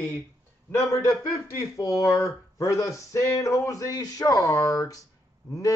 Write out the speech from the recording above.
Number to 54 for the San Jose Sharks,